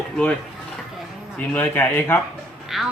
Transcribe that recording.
ลุย ชิมเลยแกะเองครับ เอา